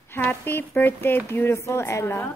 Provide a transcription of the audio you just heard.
Happy birthday, beautiful Ella.